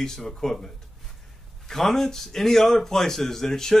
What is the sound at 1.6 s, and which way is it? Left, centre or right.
A man's voice, centre.